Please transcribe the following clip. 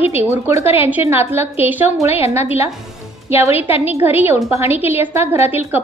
माहिती उरकुडकर यांचे नातलग केशव मुळे यांना दिला. यावेळी त्यांनी घरी येऊन पाहणी केली असता घरातील